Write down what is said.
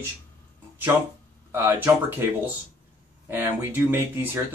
Jumper cables, and we do make these here at the